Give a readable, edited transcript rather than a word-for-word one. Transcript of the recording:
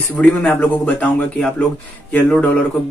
इस वीडियो में मैं आप लोगों को बताऊंगा कि आप लोग येलो डॉलर को